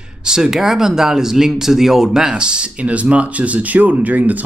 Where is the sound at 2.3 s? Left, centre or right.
Right.